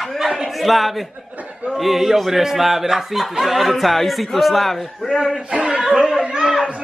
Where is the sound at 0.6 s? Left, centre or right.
Centre.